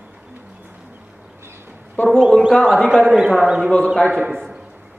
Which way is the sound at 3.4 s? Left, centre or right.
Centre.